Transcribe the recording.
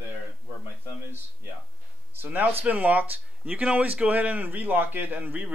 There, where my thumb is, yeah. So now it's been locked. You can always go ahead and relock it and re-root.